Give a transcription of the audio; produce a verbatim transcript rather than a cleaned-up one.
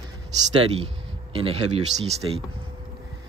steady in a heavier sea state.